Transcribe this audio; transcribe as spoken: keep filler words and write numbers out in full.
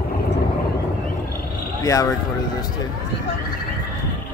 Yeah, I recorded this too.